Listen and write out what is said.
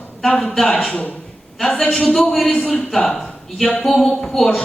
Та вдачу, та за чудовий результат, якому кожен.